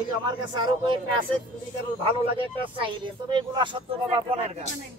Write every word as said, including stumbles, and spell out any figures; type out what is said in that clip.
আমার কাছে আরো কয়েকটা আছে, যদি কারোর ভালো লাগে একটা চাইলে, তবে এগুলা সত্য বাবা বনের গাছ।